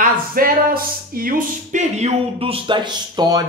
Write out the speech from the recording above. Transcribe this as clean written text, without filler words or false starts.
As eras e os períodos da história.